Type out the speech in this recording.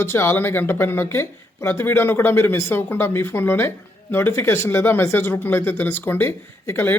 వచ్చి ఆలనే గంట పైన నొక్కి ప్రతి వీడియోను కూడా మీరు మిస్ అవ్వకుండా మీ ఫోన్లోనే నోటిఫికేషన్ లేదా మెసేజ్ రూపంలో అయితే తెలుసుకోండి. ఇక.